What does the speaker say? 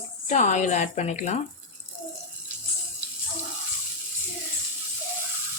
Oil add பண்ணிக்கலாம்.